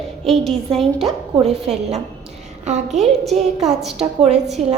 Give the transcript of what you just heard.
এই ডিজাইনটা করে ফেললাম। আগের যে কাজটা করেছিলাম।